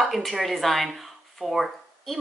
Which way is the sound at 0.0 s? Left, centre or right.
Centre.